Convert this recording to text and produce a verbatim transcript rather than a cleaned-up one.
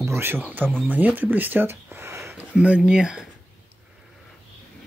Бросил. Там вон монеты блестят на дне.